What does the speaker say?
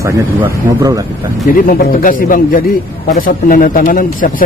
Hanya di luar ngobrol lah kita. Jadi mempertegas sih Bang, jadi pada saat penandatanganan siapa